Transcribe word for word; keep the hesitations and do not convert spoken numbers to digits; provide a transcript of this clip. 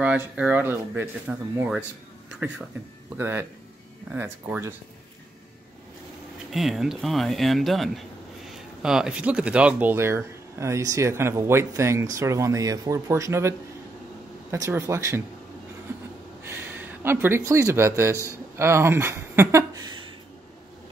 Garage air out a little bit, if nothing more. It's pretty fucking, look at that. That's gorgeous. And I am done. Uh, if you look at the dog bowl there, uh, you see a kind of a white thing sort of on the uh, forward portion of it. That's a reflection. I'm pretty pleased about this. Um,